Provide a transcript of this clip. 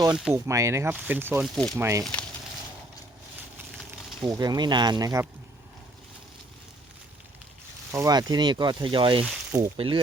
ซนปลูกใหม่นะครับ เป็นโซนปลูกใหม่ ปลูกยังไม่นานนะครับ เพราะว่าที่นี่ก็ทยอยปลูกไปเรื่อย